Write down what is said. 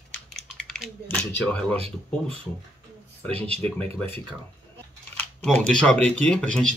Deixa eu tirar o relógio do pulso pra gente ver como é que vai ficar. Bom, deixa eu abrir aqui pra gente